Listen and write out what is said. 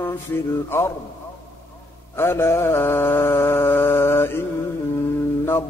فِي الْأَرْضِ ۗ أَلَا إِنَّ.